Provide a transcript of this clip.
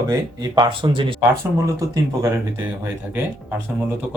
এই পার্সন জিনিস, পার্সন মূলত তিন প্রকারের হয়ে থাকে। পার্সন মূলত।